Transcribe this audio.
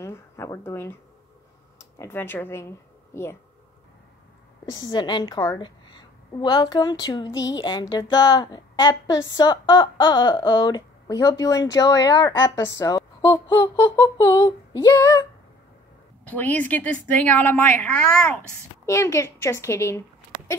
That we're doing. Adventure thing. Yeah. This is an end card. Welcome to the end of the episode. We hope you enjoyed our episode. Ho, ho, ho, ho, ho. Yeah. Please get this thing out of my house. Yeah, I'm just kidding.